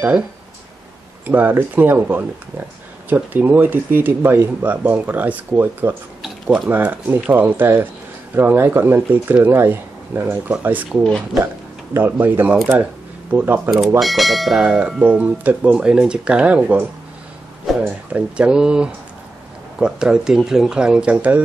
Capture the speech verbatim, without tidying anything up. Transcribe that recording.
ទៅបាទដូចគ្នាបងប្អូនដូចគ្នាចុចទីមួយទីពីរទីបីបាទបងគាត់ឲ្យស្គាល់គាត់គាត់មកនេះផងតែរាល់ថ្ងៃគាត់មានពីរគ្រឿងហើយហ្នឹងហើយគាត់ឲ្យស្គាល់ដាក់ដល់បីតែហ្មងទៅពូដប់គីឡូវ៉ាត់គាត់ទៅប្រើបូមទឹកបូមអីនឹងចកាបងប្អូនតែអញ្ចឹងគាត់ត្រូវទាញភ្លើងខ្លាំងអញ្ចឹងទៅ។